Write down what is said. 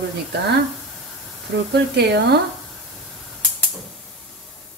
그러니까 불을 끌게요.